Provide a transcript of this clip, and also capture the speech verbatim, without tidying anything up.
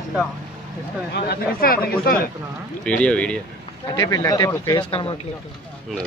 Video video. అటే పెళ్ళి అటే ఫేస్ కనబడట్లేదు.